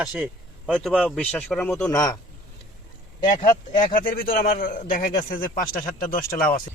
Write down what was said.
আসে হয়তোবা বিশ্বাস করার মতো না। এক হাতের ভিতর আমার দেখা গেছে যে 5টা 7টা 10টা লাউ আছে।